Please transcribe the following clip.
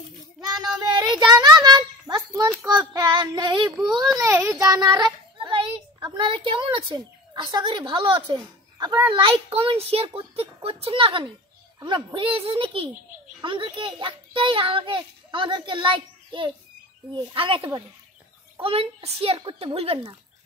जानो मेरी जाना मन बस मन को प्यार नहीं भूल नहीं जाना রে। ভাই, আপনারা কেমন আছেন? আশা করি ভালো আছেন। আপনারা like comment share করছেন না কেন? আপনারা ভুলে গেছেন নাকি? আমাদেরকে একটাই আমাদেরকে লাইক আগাতে পারে, কমেন্ট শেয়ার করতে ভুলবেন না।